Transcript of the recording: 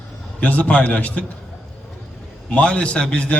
Yazı paylaştık. Maalesef bizler